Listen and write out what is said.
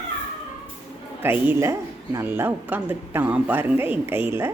கையில் நல்லா உட்காந்துக்கிட்டான் பாருங்கள் என் கையில்.